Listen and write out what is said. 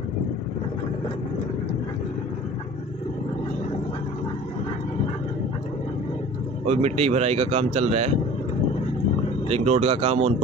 और मिट्टी भराई का काम चल रहा है, रिंग रोड का काम ऑन।